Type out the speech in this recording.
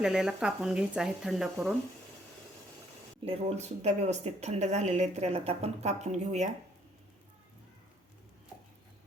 आपल्याला याला कापून घ्यायचं आहे थंड करून. आपले रोलसुद्धा व्यवस्थित थंड झालेले आहेत, तर याला आता आपण कापून घेऊया.